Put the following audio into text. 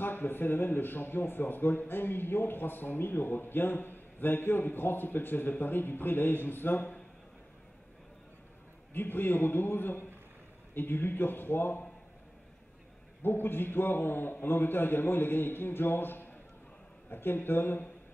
Le phénomène, le champion First Goal, 1 300 000 euros de gains, vainqueur du Grand Steeplechase de Paris, du prix La Haye-Jousselin, du prix Euro 12 et du Luther 3. Beaucoup de victoires en Angleterre également. Il a gagné King George à Kempton.